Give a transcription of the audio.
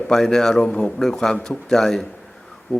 ไปในอารมณ์หกด้วยความทุกข์ใจ